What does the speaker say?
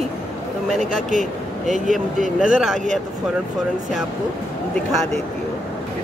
तो मैंने कहा कि ये मुझे नज़र आ गया तो फ़ौरन फ़ौरन से आपको दिखा देती हूँ।